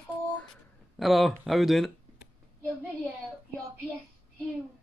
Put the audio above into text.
Hello, how are you doing? Your video, your PS2.